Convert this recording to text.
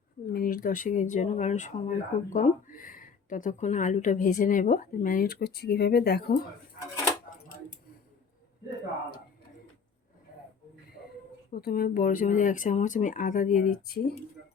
Minute 10-এর জন্য, কারণ সময় খুব কম। ততক্ষণ আলুটা ভেজে নেব। ম্যারিনেট করছি কীভাবে দেখো। প্রথমে বড় চামচে 1 চামচ আমি আদা দিয়ে দিচ্ছি।